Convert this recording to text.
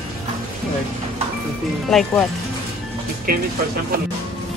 Like Like what? Candies, for example.